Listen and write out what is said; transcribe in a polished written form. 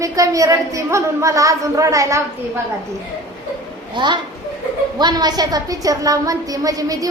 मी कमी रडती म्हणून मला अजून रडायला लावती बघा ती. हा, वनवाशाचा पिक्चर लाव म्हणती, म्हणजे मी.